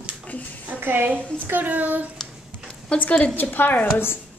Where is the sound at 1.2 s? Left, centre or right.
Left.